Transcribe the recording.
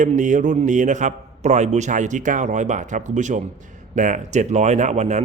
มนี้รุ่นนี้นะครับปล่อยบูชาอยู่ที่ 900 บาทครับคุณผู้ชมนะ700นะวันนั้น